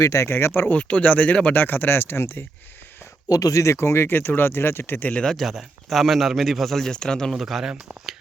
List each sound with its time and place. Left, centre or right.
0.0 s speech: left
0.3 s speech: left
0.7 s speech: left
1.6 s speech: left
3.5 s speech: left
5.2 s speech: centre
5.5 s speech: centre
7.3 s speech: centre